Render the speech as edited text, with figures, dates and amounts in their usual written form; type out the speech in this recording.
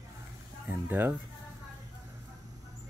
And Dove.